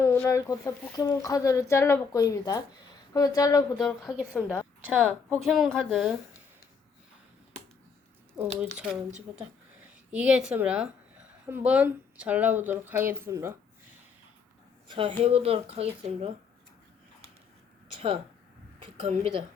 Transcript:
오늘 고사 포켓몬 카드를 잘라볼 겁니다. 한번 잘라보도록 하겠습니다. 자, 포켓몬 카드. 잘 안 집었다. 이게 있습니다. 한번 잘라보도록 하겠습니다. 자, 해보도록 하겠습니다. 자, 갑니다.